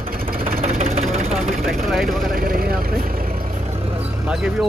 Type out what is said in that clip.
थोड़ा सा अभी ट्रैक्टर राइड वगैरह करेंगे यहाँ पे। बाकी भी।